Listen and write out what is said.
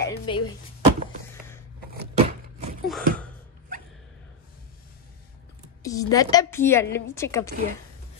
Baby. He's not up here. Let me check up here.